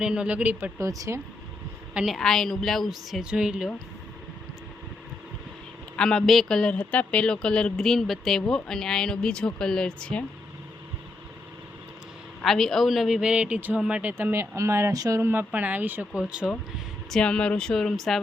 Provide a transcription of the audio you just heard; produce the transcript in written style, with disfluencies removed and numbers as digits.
એનો લગડી પટ્ટો છે અને આ એનું બ્લાઉઝ છે, જોઈ લો. આમાં બે કલર હતા, પહેલો કલર ગ્રીન બતાવ્યો અને આ એનો બીજો કલર છે. આવી અવનવી વેરાયટી જોવા માટે તમે અમારા શોરૂમમાં પણ આવી શકો છો, જે અમારું શોરૂમ.